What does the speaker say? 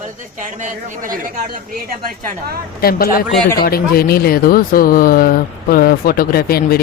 టెంపుల్లో ఎక్కువ రికార్డింగ్ చేయనీ లేదు. So photography and video.